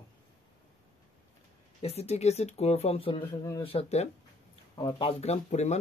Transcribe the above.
Acetic acid chloroform সলিউশনের সাথে আমার 5 গ্রাম পরিমাণ।